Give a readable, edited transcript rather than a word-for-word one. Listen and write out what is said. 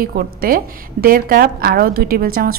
করতে 1.5 কাপ আরও 2 টেবিল চামচ।